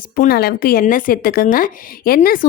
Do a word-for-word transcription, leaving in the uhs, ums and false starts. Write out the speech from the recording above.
Spoon அளவுக்கு எண்ணெய் சேர்த்துக்கோங்க. எண்ணெய்.